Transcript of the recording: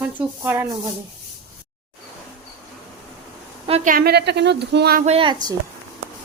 চুপ করানো হবে। আমার ক্যামেরাটা কেন ধোঁয়া হয়ে আছে?